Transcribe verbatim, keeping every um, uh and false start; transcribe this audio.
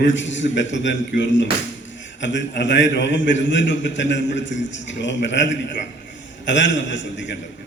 Prevention better than cure എന്നുള്ളത്. അത് അതായത് രോഗം വരുന്നതിന് മുമ്പ് തന്നെ നമ്മൾ ചികിത്സിച്ച് രോഗം വരാതിരിക്കുക, അതാണ് നമ്മൾ ശ്രദ്ധിക്കേണ്ടത്.